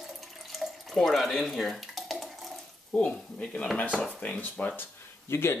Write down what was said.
Pour that in here. Ooh, making a mess of things, but you get